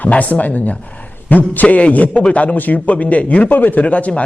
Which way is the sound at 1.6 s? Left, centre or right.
Left.